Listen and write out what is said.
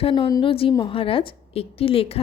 তীর্থানন্দজি মহারাজ একটি লেখা।